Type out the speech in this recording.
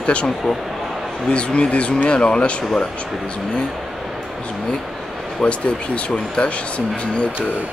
Tâches en cours. Vous pouvez zoomer, dézoomer. Alors là, voilà, je peux dézoomer, zoomer. Pour rester appuyé sur une tâche, c'est une vignette.